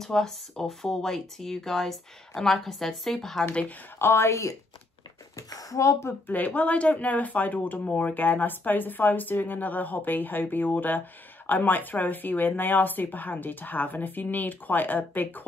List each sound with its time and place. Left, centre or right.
0.0 s speech: centre
4.0 s a woman's voice: left
6.2 s speech: left